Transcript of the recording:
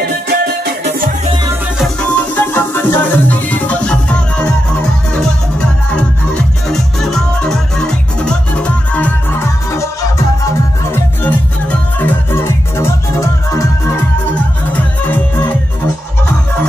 (no speech)